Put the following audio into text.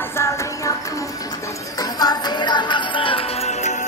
A lenha pro fogão, fazer armação.